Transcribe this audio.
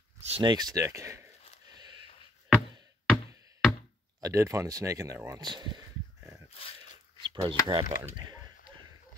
Snake stick. I did find a snake in there once. It surprised the crap out of me.